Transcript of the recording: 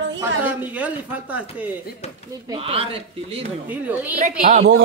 Falta Miguel y falta este. Ah, Reptilino. Reptilio. Ah, vos.